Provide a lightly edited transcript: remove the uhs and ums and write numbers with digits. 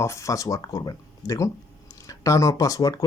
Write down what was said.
Of password করবেন। দেখুন, turn off password.